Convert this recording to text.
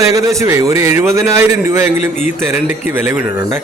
ഏകദേശമേ ഒരു 70,000 രൂപയെങ്കിലും ഈ തെരണ്ടിക്ക് വില വീണിട്ടുണ്ട്.